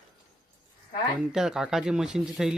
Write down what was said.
कोणत्या काकाची मशीनची थैली?